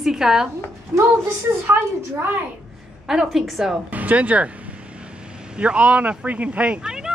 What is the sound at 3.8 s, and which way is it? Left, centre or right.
Speech, right.